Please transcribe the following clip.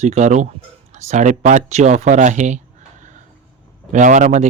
स्वीकारू. 5.5ची ऑफर आहे. व्यवहारामध्ये.